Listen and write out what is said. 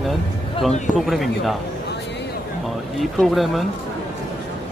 그런 프로그램입니다. 이 프로그램은